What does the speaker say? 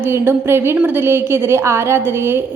വീണ്ടും പ്രവീൺ മൃദുലയ്ക്കെതിരെ ആരാധകരെ.